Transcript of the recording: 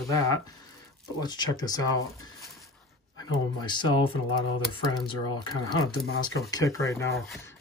That, but let's check this out. I know myself and a lot of other friends are all kind of on a Damasko kick right now.